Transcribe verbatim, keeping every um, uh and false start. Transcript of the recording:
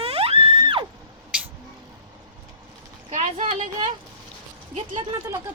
काय झालं ग? घेतलं ना तुला?